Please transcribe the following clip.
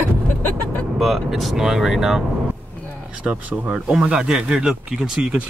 But it's snowing right now. No. Stop so hard. Oh my god, there, look, you can see.